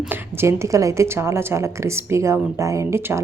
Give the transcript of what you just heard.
జంతికలు అయితే చాలా చాలా క్రిస్పీగా ఉంటాయండి. చాలా.